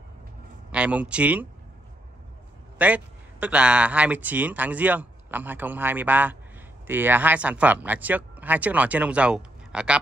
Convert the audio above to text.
Ngày mùng 9 Tết, tức là 29 tháng Giêng năm 2023, thì hai sản phẩm là hai chiếc nồi chiên không dầu.